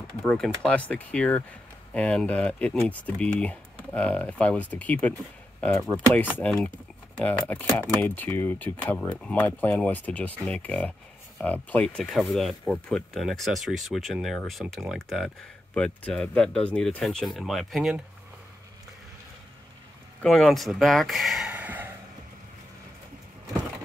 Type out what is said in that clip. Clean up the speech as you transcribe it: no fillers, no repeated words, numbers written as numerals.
Broken plastic here, and it needs to be, if I was to keep it, replaced and a cap made to cover it. My plan was to just make a plate to cover that or put an accessory switch in there or something like that. But that does need attention in my opinion. Going on to the back.